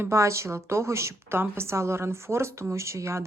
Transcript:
Бачила того, щоб там писало Ранфорс, тому що я